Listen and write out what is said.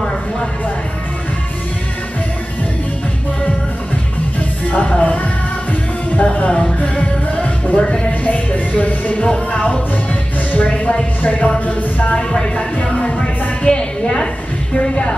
Arm, left leg. Uh-oh. Uh-oh. We're gonna take this to a single out, straight leg, straight arm to the side, right back down and right back in. Yes? Here we go.